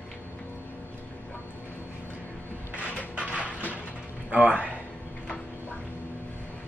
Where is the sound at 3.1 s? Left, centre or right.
Right.